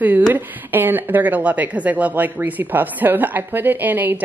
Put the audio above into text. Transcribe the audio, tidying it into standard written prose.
Food, and they're gonna love it because they love like Reese's Puffs. So I put it in a